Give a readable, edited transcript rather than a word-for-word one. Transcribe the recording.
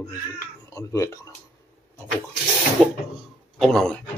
あれどうやったかな。あ、こうか。うわ、危ない危ない。